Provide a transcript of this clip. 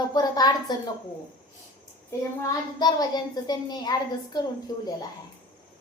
परत अडचण नको, त्याच्यामुळे आधी दरवाज्यांचं त्यांनी ॲडजस्ट करून ठेवलेलं आहे.